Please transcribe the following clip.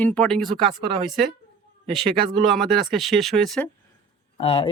Important কিছু কাজ করা হয়েছে, সে কাজগুলো আমাদের আজকে শেষ হয়েছে।